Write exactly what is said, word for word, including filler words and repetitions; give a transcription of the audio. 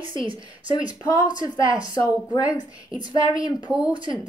So it's part of their soul growth. It's very important.